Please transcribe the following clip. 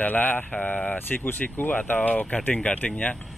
Adalah siku-siku atau gading-gadingnya.